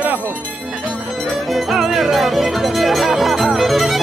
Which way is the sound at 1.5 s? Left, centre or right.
Centre.